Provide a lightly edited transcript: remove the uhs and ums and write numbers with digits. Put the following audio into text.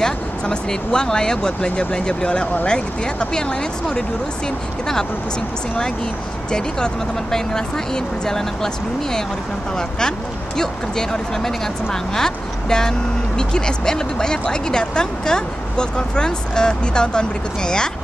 Sama sediain uang lah ya buat belanja-belanja beli oleh-oleh gitu ya. Tapi yang lainnya itu semua udah diurusin, kita nggak perlu pusing-pusing lagi. Jadi kalau teman-teman pengen ngerasain perjalanan kelas dunia yang Oriflame tawarkan, yuk kerjain Oriflame dengan semangat dan bikin SBN lebih banyak lagi datang ke Gold Conference di tahun-tahun berikutnya ya.